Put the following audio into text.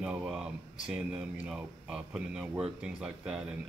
Seeing them, putting in their work, things like that, and.